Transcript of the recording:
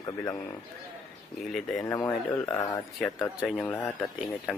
Kabilang gilid. Ayan lang mga idol, at shout out sa inyong lahat at ingat lang.